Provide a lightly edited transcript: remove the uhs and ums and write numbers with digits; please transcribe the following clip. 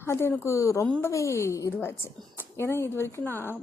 அது எனக்கு ரொம்பவே இதுவாச்சு. ஏன்னா இது வரைக்கும் நான்.